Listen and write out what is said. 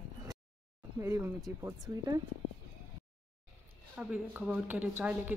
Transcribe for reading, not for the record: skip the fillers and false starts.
मेरी मम्मी जी बहुत स्वीट है। अभी देखो मैं उनके लिए चाय लेके।